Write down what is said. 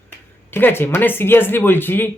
ঠিক আছে, মানে সিরিয়াসলি বলছি।